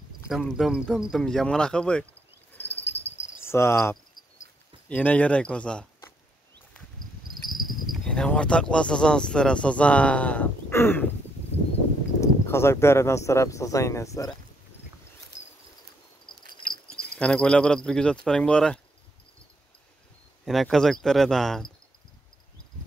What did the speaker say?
Dım dım dım dım yomon axı bu. Sap. Yine gerek olsa. Yine o'rtoqlar sazan sizlarga sazan. Kazak daradan sizlarga sazan yine sizlarga. Qani qo'ylar, брат, bir kuzatib bering bularga. Yana Kazakdaradan.